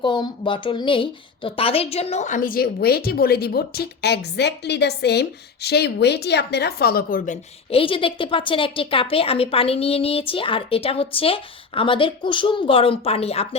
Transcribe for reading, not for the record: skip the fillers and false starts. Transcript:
কম bottle নেই, তো তাদের জন্য আমি যে ওয়েটি বলে দিব ঠিক exactly the same সেই ওয়েটি আপনারা ফলো করবেন। এই যে দেখতে পাচ্ছেন একটি কাপে আমি পানি নিয়ে নিয়েছি, আর এটা হচ্ছে আমাদের কুসুম গরম পানি। আপনারা